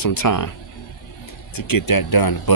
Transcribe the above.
Some time to get that done. But